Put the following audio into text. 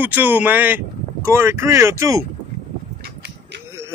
YouTube, man. Corey Creel, too.